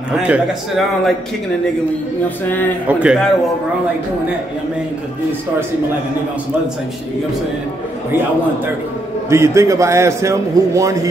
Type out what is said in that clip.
Okay. Like I said, I don't like kicking a nigga when, you know what I'm saying? When the battle over, I don't like doing that, you know what I mean? Because then it starts seeming like a nigga on some other type shit, you know what I'm saying? But yeah, I won 30. Do you think if I asked him who won, he